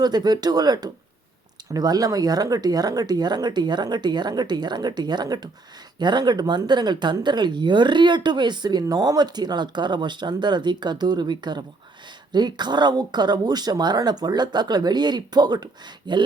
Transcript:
பெற்றுக்கொள்ளட்டும். அப்படி வல்லமை இறங்கட்டு, இறங்கட்டு, இறங்கட்டு, இறங்கட்டு, இறங்கட்டு, இறங்கட்டு, இறங்கட்டும், இறங்கட்டும். மந்திரங்கள் தந்திரங்கள் எரியட்டும் இயேசுவின் நாமத்தினால். கரவ சந்தர தீக்க தூரு விக்கரவா ரீ கரவு கரவூஷ மரண பள்ளத்தாக்களை வெளியேறி போகட்டும்.